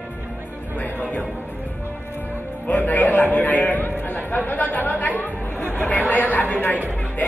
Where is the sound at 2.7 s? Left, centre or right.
Left.